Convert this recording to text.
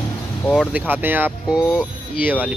और दिखाते हैं आपको ये वाली।